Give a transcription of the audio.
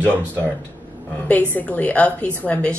Jump start. Basically, of Peaceful Ambition.